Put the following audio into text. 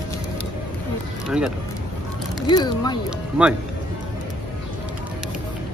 ありがとう。牛うまいよ。うまい。